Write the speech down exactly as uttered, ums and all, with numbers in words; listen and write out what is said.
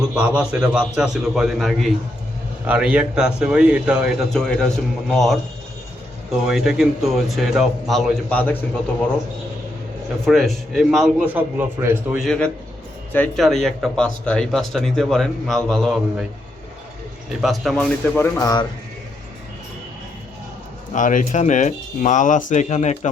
বাবা আছে, এটা বাচ্চা ছিল কয়দিন আগেই। আর এই একটা আছে ভাই, এটা এটা এটা হচ্ছে নর। তো এটা কিন্তু হচ্ছে, এটা ভালো হয়েছে, পা দেখছেন কত বড়, ফ্রেশ। এই মালগুলো সবগুলো ফ্রেশ। তো ওই জায়গায় চারটা আর এই একটা পাঁচটা, এই পাঁচটা নিতে পারেন, মাল ভালো হবে ভাই। এই পাঁচটা মাল নিতে পারেন। আর আর এখানে মাল আছে, এখানে একটা।